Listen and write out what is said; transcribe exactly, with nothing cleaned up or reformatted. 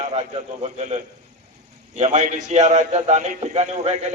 राज्यात उभं केलं. M I D C या राज्यात अनेक ठिकाणी उभ्या केल्या.